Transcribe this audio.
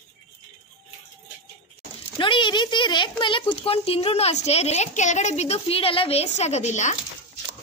ನೋಡಿ, ಈ ರೀತಿ ರೇಕ್ ಮೇಲೆ ಕುತ್ಕೊಂಡು ತಿಂದ್ರೂ ಅಷ್ಟೇ, ರೇಕ್ ಕೆಳಗಡೆ ಬಿದ್ದು ಫೀಡ್ ಎಲ್ಲ ವೇಸ್ಟ್ ಆಗೋದಿಲ್ಲ.